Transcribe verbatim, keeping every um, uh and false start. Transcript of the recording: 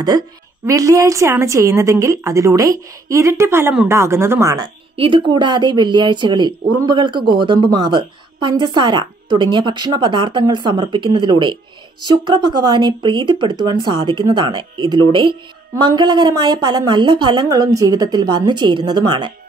അത് വെള്ളിയാഴ്ചയാണ് ചെയ്യുന്നതെങ്കിൽ അതിലൂടെ ഇരട്ടി ഫലമുണ്ടാകുന്നതുമാണ്. ഇതുകൂടാതെ വെള്ളിയാഴ്ചകളിൽ ഉറുമ്പുകൾക്ക് ഗോതമ്പ് മാവ്, പഞ്ചസാര തുടങ്ങിയ ഭക്ഷണ പദാർത്ഥങ്ങൾ സമർപ്പിക്കുന്നതിലൂടെ ശുക്രഭഗവാനെ പ്രീതിപ്പെടുത്തുവാൻ സാധിക്കുന്നതാണ്. ഇതിലൂടെ മംഗളകരമായ പല നല്ല ഫലങ്ങളും ജീവിതത്തിൽ വന്നു ചേരുന്നതുമാണ്.